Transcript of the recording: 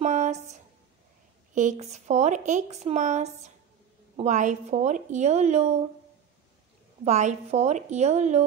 X for Xmas, Y for yellow, Y for yellow.